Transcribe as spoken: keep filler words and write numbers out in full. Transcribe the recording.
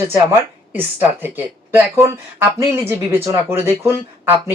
এসেছে আমার স্টার থেকে। তো এখন আপনি নিজে বিবেচনা করে দেখুন আপনি।